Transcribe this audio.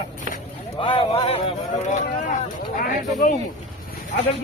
તો કહું આગળ.